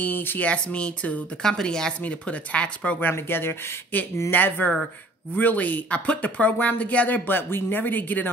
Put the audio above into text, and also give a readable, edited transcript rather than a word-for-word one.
She asked me to, the company asked me to put a tax program together. It never really, I put the program together, but we never did get it on.